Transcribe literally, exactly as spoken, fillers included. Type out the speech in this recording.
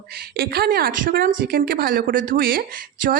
এখানে আটশো গ্রাম চিকেনকে ভালো করে ধুয়ে জল।